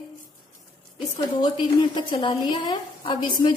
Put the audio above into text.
इसको 2-3 मिनट तक चला लिया है। अब इसमें